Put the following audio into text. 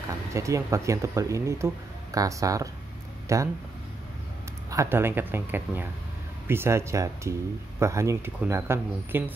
Jadi yang bagian tebal ini itu kasar dan ada lengket-lengketnya. Bisa jadi bahan yang digunakan mungkin.